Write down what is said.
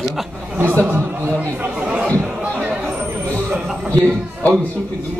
133 노상이. 예, 아유 슬픈 눈물.